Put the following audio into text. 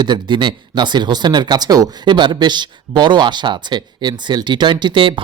দিনে নাসির হোসেনের কাছেও এবার বেশ বড় আশা আছে এনসিএল টি-20তে।